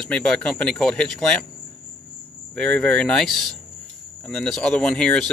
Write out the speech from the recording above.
It's made by a company called HitchClamp. Very, very nice. And then this other one here is